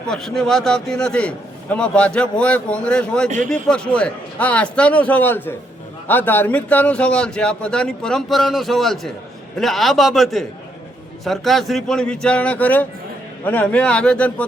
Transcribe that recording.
પક્ષની વાત આવતી નથી. એમાં ભાજપ હોય, કોંગ્રેસ હોય, જે બી પક્ષ હોય, આ આસ્થાનો સવાલ છે, આ ધાર્મિકતાનો સવાલ છે, આ બધાની પરંપરાનો સવાલ છે. એટલે આ બાબતે સરકારશ્રી પણ વિચારણા કરે અને અમે આવેદન.